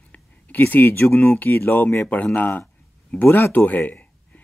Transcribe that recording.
किसी जुगनू की लौ में पढ़ना बुरा तो है।